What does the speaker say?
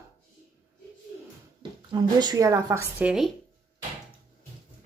وندير شوية la farce تاعي.